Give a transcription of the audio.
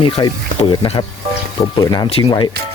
มีใครเปิดนะครับ ผมเปิดน้ำทิ้งไว้